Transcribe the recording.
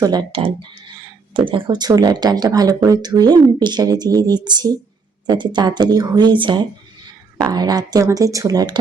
ছোলার ডাল। তো দেখো ছোলার ডালটা ভালো করে ধুয়ে আমি প্রেশারে দিয়ে দিচ্ছি যাতে তাড়াতাড়ি হয়ে যায়। আর রাতে আমাদের ছোলার ডাল।